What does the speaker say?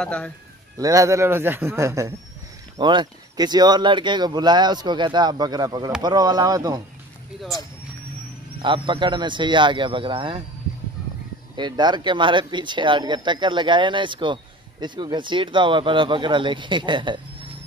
लेना तो ले लो। और किसी और लड़के को बुलाया, उसको कहता आप बकरा पकड़ो, परो वाला हो तुम, आप पकड़ में सही आ गया बकरा है। ये डर के मारे पीछे हट गया, टक्कर लगाए ना इसको, इसको घसीटता हुआ पर बकरा लेके गया है।